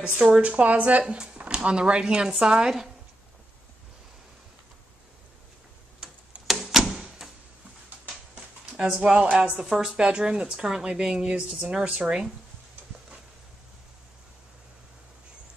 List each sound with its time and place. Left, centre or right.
0.0 s speech: right
1.4 s speech: centre
6.0 s tick-tock: centre
6.4 s door: centre
8.7 s speech: centre